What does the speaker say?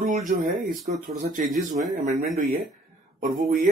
Rule जो है इसको थोड़ा सा चेंजेस हुए हैं, अमेंडमेंट हुई है, और वो हुई है।